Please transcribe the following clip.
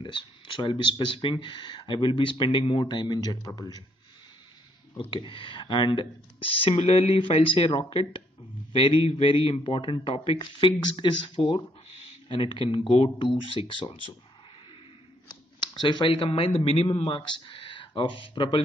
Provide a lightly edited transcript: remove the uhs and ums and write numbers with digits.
This. So I'll be specifying, I will be spending more time in jet propulsion. Okay, and similarly, if I'll say rocket, very, very important topic, fixed is 4 and it can go to 6 also. So if I'll combine the minimum marks of propulsion